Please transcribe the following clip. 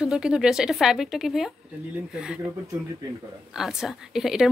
সুন্দর কিন্তু ড্রেসটা। এটা ফ্যাব্রিকটা কি ভাইয়া? এটা লিলেন ফ্যাব্রিকের উপর চুনরি প্রিন্ট করা। আচ্ছা, এটার।